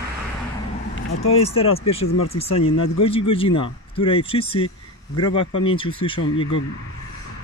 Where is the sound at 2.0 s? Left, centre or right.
Left.